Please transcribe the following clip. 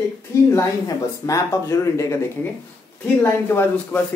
एक thin line है बस, मैप आप जरूर इंडिया का देखेंगे, थिन लाइन के बाद उसके बाद।